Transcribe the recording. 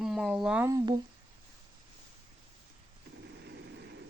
Маламбу.